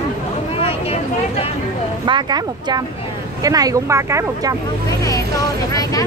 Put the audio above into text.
Ba cái 100. Cái này cũng ba cái 100. Cái này to thì hai cái.